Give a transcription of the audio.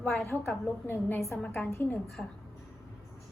y เท่ากับลบ1ในสมการที่ 1 ค่ะ